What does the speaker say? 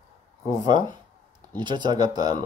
Kuva igice cya 5.